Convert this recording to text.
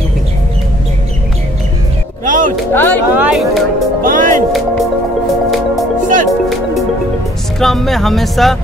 Crouch, right, bind, set. Scrum में हमेशा।